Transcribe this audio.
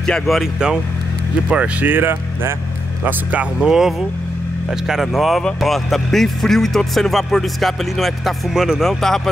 Aqui agora então, de Porscheira, né? Nosso carro novo, tá de cara nova. Ó, tá bem frio, então tá saindo vapor do escape ali, não é que tá fumando não, tá, rapaziada?